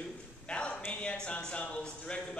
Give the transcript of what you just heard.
Mallet Maniacs Ensembles, directed